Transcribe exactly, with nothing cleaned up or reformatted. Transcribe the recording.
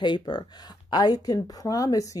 Paper. I can promise